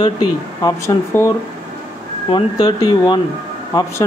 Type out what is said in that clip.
30, option 4 131, option.